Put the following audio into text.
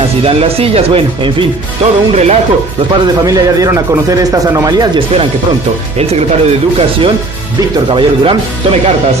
Así dan las sillas, bueno, en fin, todo un relajo. Los padres de familia ya dieron a conocer estas anomalías y esperan que pronto el secretario de Educación, Víctor Caballero Durán, tome cartas.